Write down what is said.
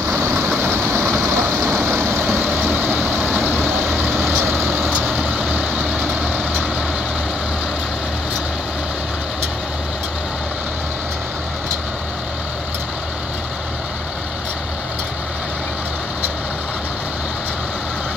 (no speech)